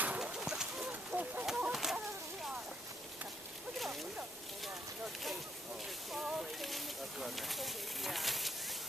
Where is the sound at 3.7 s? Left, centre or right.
Centre.